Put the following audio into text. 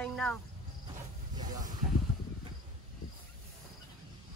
Now.